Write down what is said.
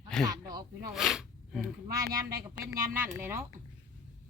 ผักกาดดอกพี่น้องเอ้ย ขึ้นมายามใดก็เป็นยามนั่นเลยเนาะ